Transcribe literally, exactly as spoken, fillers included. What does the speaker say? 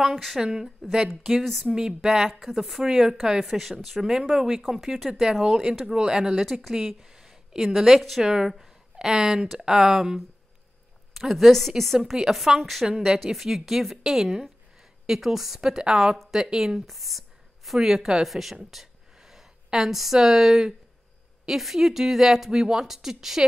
Function that gives me back the Fourier coefficients. Remember, we computed that whole integral analytically in the lecture, and um, this is simply a function that if you give n, it'll spit out the nth Fourier coefficient. And so if you do that, we wanted to check.